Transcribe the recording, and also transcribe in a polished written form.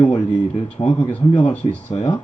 원리를 정확하게 설명할 수 있어야.